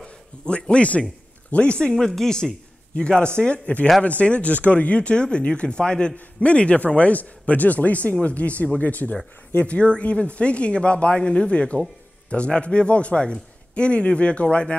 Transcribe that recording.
Leasing. Leasing with Giese. You got to see it. If you haven't seen it, just go to YouTube and you can find it many different ways, but just Leasing with Giese will get you there. If you're even thinking about buying a new vehicle, doesn't have to be a Volkswagen, any new vehicle right now.